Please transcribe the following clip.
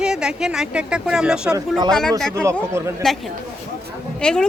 দেখেন একটা একটা করে আমরা সবগুলো কালার দেখাবো। দেখেন এগুলো।